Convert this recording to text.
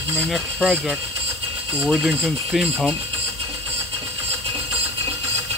My next project, the Worthington steam pump.